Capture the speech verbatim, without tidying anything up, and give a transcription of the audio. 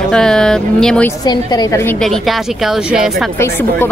Mně můj syn, který tady někde lítá, říkal, že snad Facebooková.